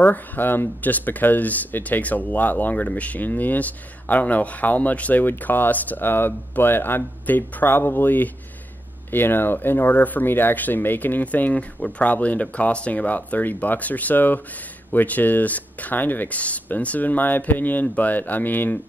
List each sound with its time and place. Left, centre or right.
0.0 s speech: left